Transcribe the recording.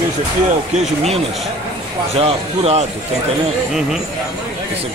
Queijo aqui é o queijo Minas, já curado, tá entendendo? Uhum. Esse aqui.